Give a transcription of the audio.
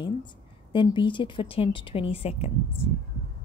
Then beat it for 10 to 20 seconds.